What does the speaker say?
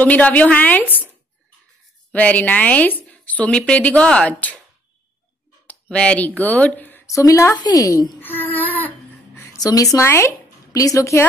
Show me rub your hands. Very nice. Show me pray the God. Very good. Show me laughing. Show me smile. Please look here.